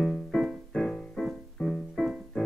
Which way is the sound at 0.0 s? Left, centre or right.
Centre.